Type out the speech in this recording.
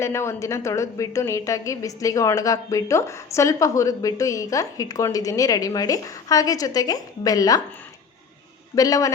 ಒಂದಿನ ತೊಳೆದ್ಬಿಟ್ಟು ನೀಟಾಗಿ ಬಿಸಿಲಿಗೆ ಒಣಗಾಕ್ಬಿಟ್ಟು ಸ್ವಲ್ಪ ಹುರಿದ್ಬಿಟ್ಟು ಈಗ ಇಟ್ಕೊಂಡಿದ್ದೀನಿ ರೆಡಿ ಮಾಡಿ. ಹಾಗೆ ಜೊತೆಗೆ ಬೆಲ್ಲವನ್ನು.